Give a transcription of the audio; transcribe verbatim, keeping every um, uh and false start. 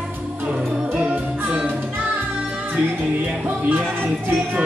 Ты не я, я не ты.